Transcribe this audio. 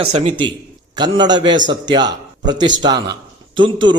ಸಮಿತಿ, ಕನ್ನಡವೇ ಸತ್ಯ ಪ್ರತಿಷ್ಠಾನ, ತುಂತುರು.